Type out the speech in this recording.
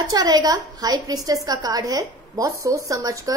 अच्छा रहेगा। High priestess का कार्ड है, बहुत सोच समझकर।